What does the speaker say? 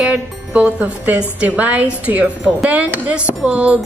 Both of this device to your phone. Then this will